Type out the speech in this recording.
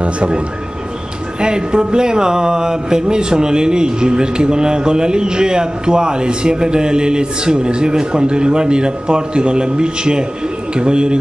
Savona? Il problema per me sono le leggi, perché con la legge attuale, sia per le elezioni sia per quanto riguarda i rapporti con la BCE, che voglio